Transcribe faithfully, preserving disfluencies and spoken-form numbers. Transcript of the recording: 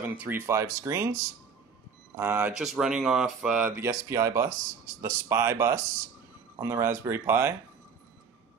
Three five screens. Uh, just running off uh, the S P I bus, the S P I bus on the Raspberry Pi.